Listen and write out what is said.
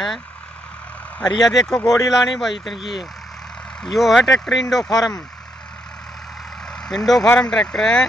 अरे या देखो गोड़ी लानी भाई इतनी की। यो है tractor Indo farm, Indo farm tractor है।